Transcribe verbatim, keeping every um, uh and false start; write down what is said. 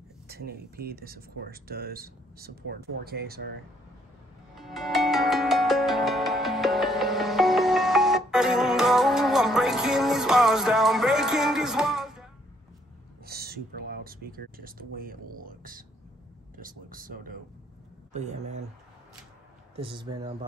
ten eighty p. This of course does support four K, sorry. Letting go, I'm breaking these walls down, breaking these walls down. Super loud speaker, just the way it looks. Just looks so dope. But yeah, man, this has been unboxing.